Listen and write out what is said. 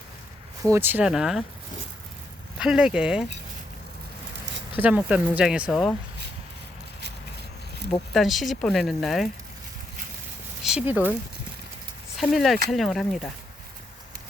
9571 8렉에 부자목단 농장에서 목단 시집 보내는 날 11월 3일날 촬영을 합니다.